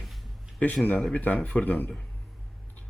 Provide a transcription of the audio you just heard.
Peşinden de bir tane fır döndü.